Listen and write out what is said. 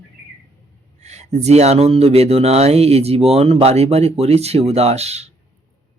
যে আনন্দ বেদনায় এ জীবন বারে বারে করেছে উদাস।